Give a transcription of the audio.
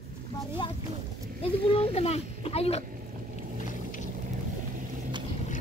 ᱵᱟᱨᱭᱟ ᱟᱹᱛᱩ᱾ ᱮᱫ ᱵᱚᱞᱚᱱ ᱠᱟᱱᱟᱭ᱾ ᱟᱭᱩ᱾